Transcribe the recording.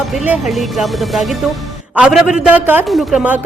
ಬಿಲ್ಲೆಹಳ್ಳಿ ಗ್ರಾಮದವರಾಗಿದ್ದು, ಅವರ ವಿರುದ್ಧ ಕಾನೂನು ಕ್ರಮ.